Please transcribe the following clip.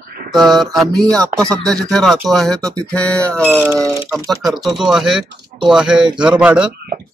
तर आम्ही आत्ता सध्या जिथे राहतो आहे तर तिथे आमचा खर्च जो आहे तो आहे घर भाडं.